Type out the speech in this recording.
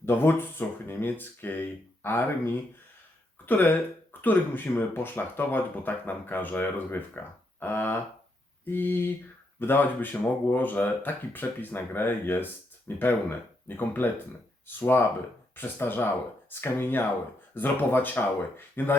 Dowódców niemieckiej armii, których musimy poszlachtować, bo tak nam każe rozgrywka. I wydawać by się mogło, że taki przepis na grę jest niepełny, niekompletny, słaby, przestarzały, skamieniały, zropowaciały, nie.